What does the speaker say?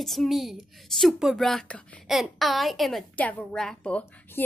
It's me, Super Racka, and I am a devil rapper.